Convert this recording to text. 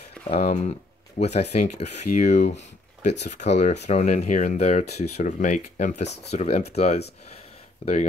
With I think a few bits of color thrown in here and there to sort of make emphasis, sort of emphasize. There you go.